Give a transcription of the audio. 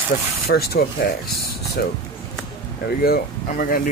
The first 12 packs. So there we go. And we're gonna do